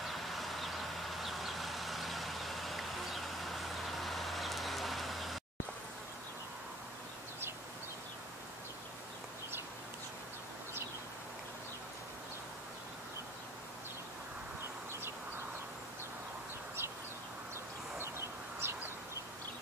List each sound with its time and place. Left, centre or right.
0.0 s vehicle: centre
17.9 s bird: right